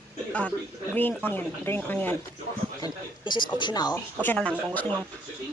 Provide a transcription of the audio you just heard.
Green onion, green onion. And this is optional. Optional lang kung gusto niyo.